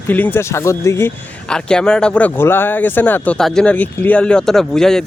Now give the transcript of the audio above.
ফিলিংসের সাগর দিঘি। আর ক্যামেরাটা পুরো ঘোলা হয়ে গেছে না, তো তার জন্য আর কি ক্লিয়ারলি অতটা বোঝা যেত।